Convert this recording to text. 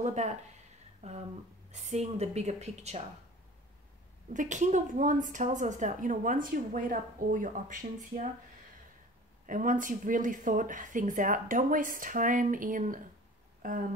About seeing the bigger picture. The King of Wands tells us that, you know, once you've weighed up all your options here, and once you've really thought things out, don't waste time in